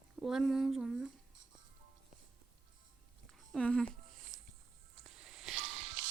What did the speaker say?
Var mı zombi? Aha.